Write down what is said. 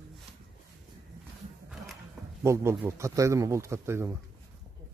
Болды, болды, болды. Қатты айдама, болды, қатты айдама.